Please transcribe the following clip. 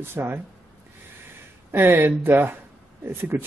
Say. And it's a good